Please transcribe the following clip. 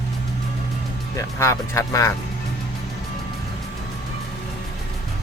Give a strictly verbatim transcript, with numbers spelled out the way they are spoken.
เนี่ยภาพมันชัดมาก